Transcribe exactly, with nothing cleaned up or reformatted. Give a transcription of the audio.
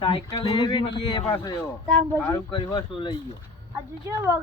Cycle એવી ને એ પાછો એવો. તાન પછી સારું કર્યું હોય, શું લઈ ગયો. આ જોજો.